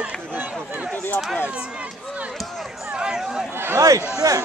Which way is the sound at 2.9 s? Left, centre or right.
Centre.